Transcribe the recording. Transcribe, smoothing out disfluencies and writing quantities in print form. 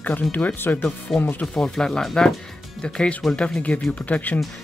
Cut into it, so if the phone was to fall flat like that, the case will definitely give you protection.